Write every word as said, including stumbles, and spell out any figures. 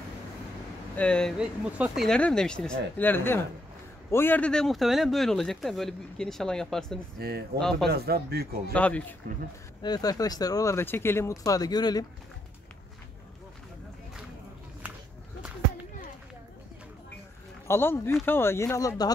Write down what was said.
Ee, ve mutfakta ileride mi demiştiniz? Evet. İleride değil mi? O yerde de muhtemelen böyle olacak değil mi? Böyle bir geniş alan yaparsınız. Ee, orada fazla. Biraz daha büyük olacak. Daha büyük. Hı hı. Evet arkadaşlar, oralarda çekelim, mutfağı da görelim. Alan büyük ama yeni alan daha